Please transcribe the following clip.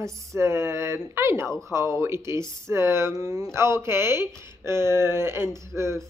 I know how it is. Okay, and.